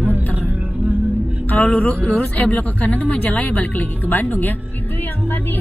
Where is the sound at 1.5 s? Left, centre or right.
Left.